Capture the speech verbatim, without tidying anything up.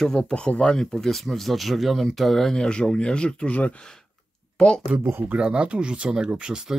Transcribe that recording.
Pochowani, powiedzmy, w zadrzewionym terenie żołnierzy, którzy po wybuchu granatu rzuconego przez